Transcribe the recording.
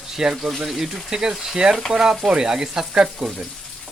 Share করবেন। YouTube থেকে share করার পরে আগে সাবস্ক্রাইব করবেন।